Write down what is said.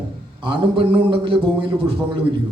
ആണും പെണ്ണും ഉണ്ടെങ്കിലേ ഭൂമിയിൽ പുഷ്പങ്ങൾ വിരിയൂ.